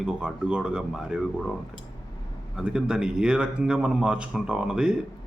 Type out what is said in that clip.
ఒక అడ్డుగోడగా మారేవి కూడా ఉంటాయి. అందుకని దాన్ని ఏ రకంగా మనం మార్చుకుంటాం అన్నది.